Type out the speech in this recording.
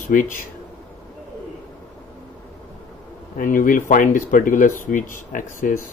Switch, and you will find this particular switch access.